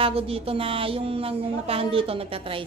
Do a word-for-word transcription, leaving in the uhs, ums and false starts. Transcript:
Bago dito na yung nangungupahan dito nagta-tricycle.